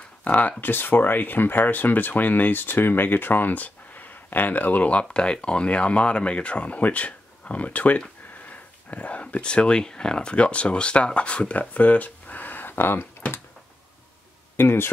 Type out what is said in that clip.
Just for a comparison between these two Megatrons and a little update on the Armada Megatron, which I'm a twit, a bit silly, and I forgot, so we'll start off with that first. In the